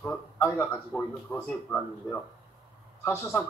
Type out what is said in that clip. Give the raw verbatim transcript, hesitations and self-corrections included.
그 아이가 가지고 있는 거세의 불안인데요. 사실상.